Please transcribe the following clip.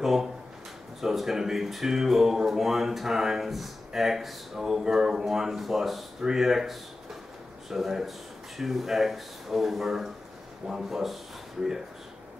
So it's going to be 2 over 1 times x over 1 plus 3x. So that's 2x over 1 plus 3x.